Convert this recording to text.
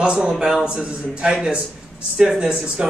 Muscle imbalances and tightness, stiffness is going.